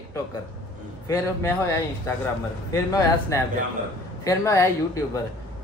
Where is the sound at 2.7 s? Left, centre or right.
Centre.